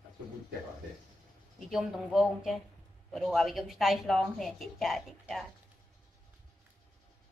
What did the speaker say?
វាយំទាំងវងចេះព្រោះឲ្យវាយំឆ្លើយឆ្លងគ្នាជីចាជីចា។